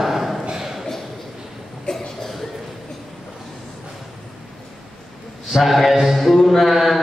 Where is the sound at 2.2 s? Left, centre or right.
Centre.